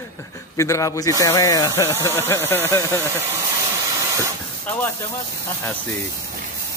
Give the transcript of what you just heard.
Pinter ngapusi cewek ya. Tahu aja, Mas. Asik.